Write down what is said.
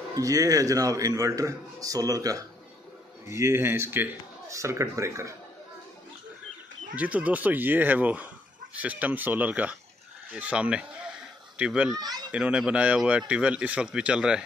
ये है जनाब इन्वर्टर सोलर का, ये हैं इसके सर्किट ब्रेकर। जी तो दोस्तों ये है वो सिस्टम सोलर का। ये सामने ट्यूबवेल इन्होंने बनाया हुआ है, ट्यूबवेल इस वक्त भी चल रहा है।